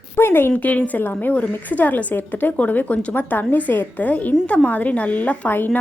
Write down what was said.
இப்போ இந்த இன்க்ரீடியன்ஸ் எல்லாமே ஒரு மிக்ஸி ஜாரில் சேர்த்துட்டு கூடவே கொஞ்சமாக தண்ணி சேர்த்து இந்த மாதிரி நல்லா ஃபைனாக.